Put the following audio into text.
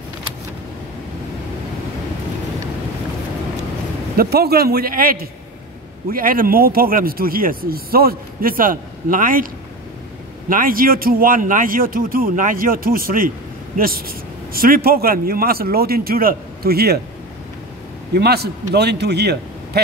The program we add more programs to here. So this 9021, 9022, 9023. There's three programs you must load into to here. You must load into here.